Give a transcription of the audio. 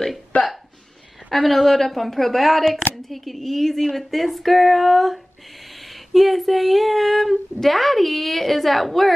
But I'm gonna load up on probiotics and take it easy with this girl. Yes, I am. Daddy is at work.